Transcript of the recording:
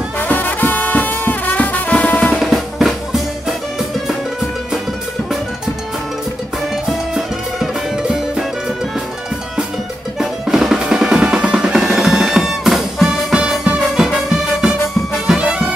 (no speech)